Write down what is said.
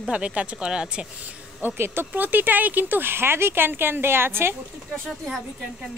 ভাবে কাজ করা আছে। ওকে, তো প্রতিটাই কিন্তু heavy can can দেয়া আছে। প্রত্যেকটার সাথে heavy can can.